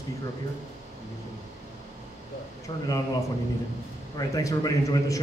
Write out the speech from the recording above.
Speaker up here, and you can turn it on and off when you need it. All right, thanks everybody. Enjoy the show.